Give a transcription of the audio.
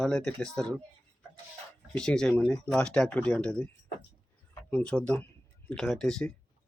అయితే ఇట్లా ఇస్తారు ఫిషింగ్ చేయమని. లాస్ట్ యాక్టివిటీ అంటే మనం చూద్దాం. ఇట్లా కట్టేసి.